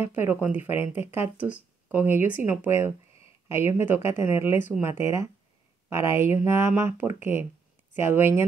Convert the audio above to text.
Pero con diferentes cactus. Con ellos sí no puedo. A ellos me toca tenerle su matera para ellos nada más porque se adueñan.